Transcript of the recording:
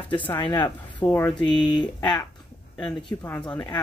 To sign up for the app and the coupons on the app.